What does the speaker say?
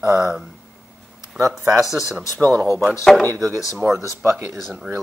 Not the fastest, and I'm spilling a whole bunch, so I need to go get some more. This bucket isn't really.